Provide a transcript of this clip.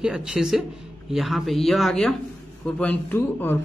अच्छे से यहाँ पे यह आ गया 4.2 और।